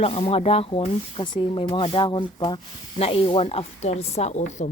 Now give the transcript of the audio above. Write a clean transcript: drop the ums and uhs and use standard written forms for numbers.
Lang ang mga dahon kasi may mga dahon pa naiwan after sa autumn.